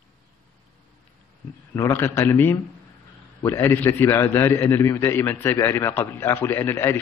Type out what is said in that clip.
نرقق الميم والألف التي بعدها، لأن الميم دائما تابعة لما قبل، عفوا، لأن الألف.